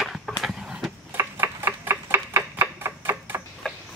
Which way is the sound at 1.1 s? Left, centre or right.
Right.